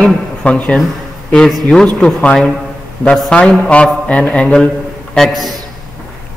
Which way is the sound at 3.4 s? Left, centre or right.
Centre.